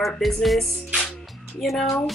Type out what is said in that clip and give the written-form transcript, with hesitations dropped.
Art business, you know?